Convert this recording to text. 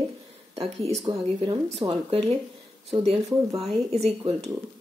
ताकि इसको आगे फिर हम सॉल्व कर लें। So therefore y is equal to